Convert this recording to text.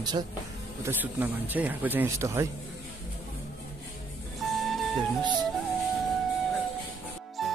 उता सुत्न गइन्छ। यहाँको चाहिँ यस्तो है, हेर्नुहोस्।